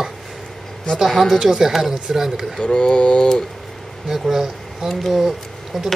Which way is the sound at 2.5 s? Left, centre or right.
Left.